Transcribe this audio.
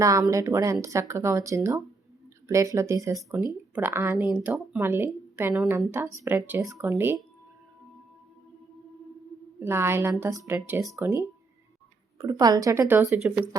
Omelette కూడా ఎంత చక్కగా వచ్చిందో ప్లేట్లో తీసేసుకుని ఇప్పుడు ఆనియన్తో మళ్ళీ పెనంనంతా స్ప్రెడ్ చేసుకోండి. ఇలా ఆయిల్ అంతా స్ప్రెడ్ చేసుకొని ఇప్పుడు పల్చటి దోశ చూపిస్తాను.